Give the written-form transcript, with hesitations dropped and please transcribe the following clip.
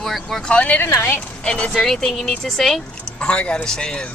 We're calling it a night, and is there anything you need to say? All I gotta say is